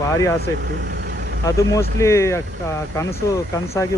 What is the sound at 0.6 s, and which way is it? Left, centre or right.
Vehicle, right.